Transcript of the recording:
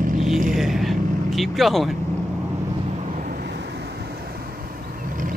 Yeah, keep going.